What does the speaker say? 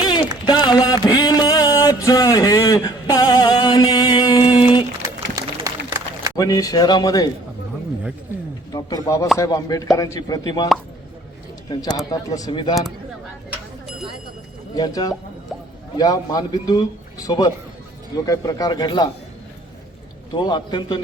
दावा भीमाच हे पाणी. परभणी शहरामध्ये डॉक्टर बाबासाहेब आंबेडकरांची प्रतिमा, त्यांच्या हातातलं संविधान यांच्या या मानबिंदू सोबत जो काही प्रकार घडला तो अत्यंत.